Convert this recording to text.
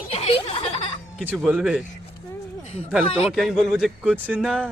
কিছু বলবে? তাহলে তোমাকে আমি বলবো যে কুছ না।